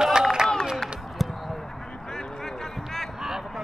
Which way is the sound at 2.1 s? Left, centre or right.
Left.